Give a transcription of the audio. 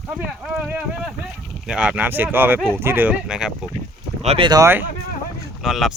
เดี๋ยวอาบน้ำเสร็จก็ไปผูกที่เดิมนะครับผมถอยไปถอย นอนหลับ